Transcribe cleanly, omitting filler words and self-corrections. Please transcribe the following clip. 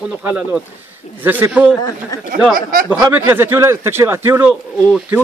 נוכל לעלות. זה סיפור, לא, בכל מקרה זה טיול, תקשיב, הטיול הוא טיול.